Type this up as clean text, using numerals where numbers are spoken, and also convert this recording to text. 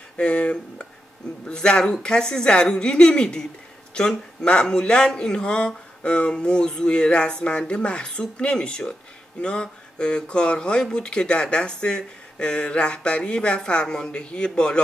کسی ضروری نمی‌دید، چون معمولا این‌ها موضوع رزمنده محسوب نمی‌شد. اینا کارهایی بود که در دست رهبری و فرماندهی بالا.